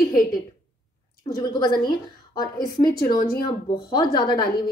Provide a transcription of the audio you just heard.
Hate it, मुझे बिल्कुल पसंद नहीं है। और इसमें चिरौंजियाँ बहुत ज़्यादा डाली हुई।